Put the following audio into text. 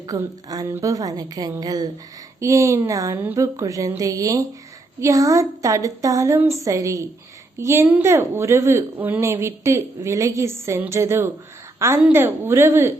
அன்பு வணக்கங்கள். என் அன்பு குழந்தையே, யார் தடுத்தாலும் சரி, எந்த உறவு உன்னை விட்டு விலகி சென்றதோ அந்த உறவு.